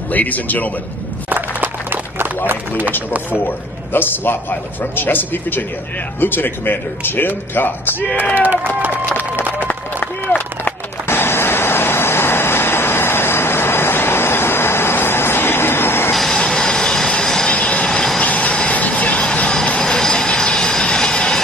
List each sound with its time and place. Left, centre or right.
0.1 s a man's voice: left
1.3 s a sound: right
3.3 s a man's voice: left
8.4 s speech: right
8.9 s run: left
9.9 s a sound: left
16.3 s train: left
17.2 s vehicle: centre
17.5 s vehicle: left
17.8 s vehicle: centre
18.2 s vehicle: left
19.8 s vehicle: centre
20.8 s train: left